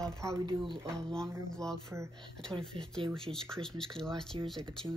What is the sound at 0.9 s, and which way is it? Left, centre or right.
Speech, centre.